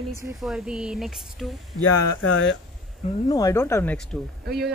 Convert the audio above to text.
For the next two? Yeah, no, I don't have next two. Oh, you